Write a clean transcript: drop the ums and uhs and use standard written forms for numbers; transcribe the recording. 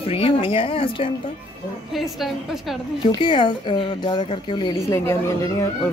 فری ہونی ہے اس ٹائم تاں۔ اس ٹائم کچھ کڈھدے۔ کیونکہ زیادہ کر کے اوہ لیڈیز لیندیاں ہوندیاں جیہڑیاں۔